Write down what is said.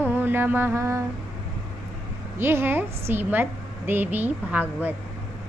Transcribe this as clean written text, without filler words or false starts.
नमः। ये है श्रीमद् देवी भागवत।